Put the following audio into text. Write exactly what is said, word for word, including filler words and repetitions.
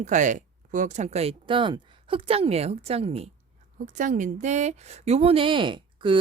창가에, 부엌 창가에 있던 흑장미예요. 흑장미. 흑장미인데 요번에 그